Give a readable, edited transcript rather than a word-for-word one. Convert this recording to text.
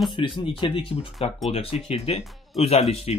Süresini 2 ya da 2,5 dakika olacak şekilde özelleştirebilirsiniz.